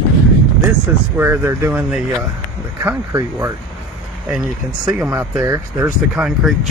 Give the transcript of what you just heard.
This is where they're doing the concrete work, and you can see them out there. There's the concrete.